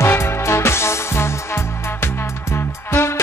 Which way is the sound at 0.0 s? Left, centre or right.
Left.